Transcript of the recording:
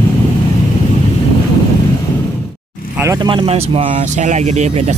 Halo teman-teman semua, saya lagi di perlintasan.